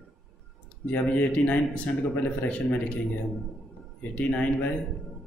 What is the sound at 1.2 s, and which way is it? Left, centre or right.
Speech, left.